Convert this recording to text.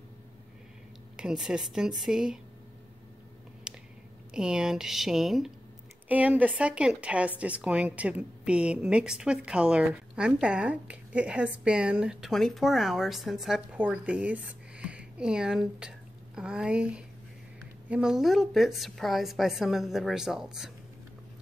Consistency and sheen. And the second test is going to be mixed with color. I'm back. It has been 24 hours since I poured these, and I am a little bit surprised by some of the results.